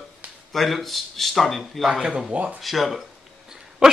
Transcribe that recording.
They look stunning. You know what I mean? Back of the what? Sherbet. What's